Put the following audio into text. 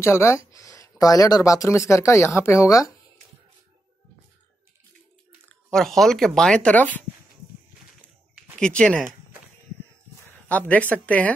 चल रहा है। टॉयलेट और बाथरूम इस घर का यहाँ पे होगा और हॉल के बाएं तरफ किचन है, आप देख सकते हैं।